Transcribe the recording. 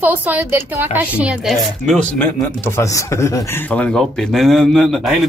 Foi o sonho dele ter uma caixinha dessa. É. Meu, não tô falando igual o Pedro. Na realidade,